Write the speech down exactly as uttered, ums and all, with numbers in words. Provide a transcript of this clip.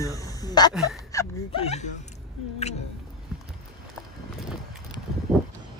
No. You can go.